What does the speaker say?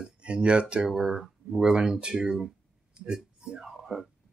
And yet they were willing to,